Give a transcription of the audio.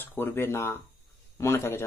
করবে না, মনে থাকে যেন।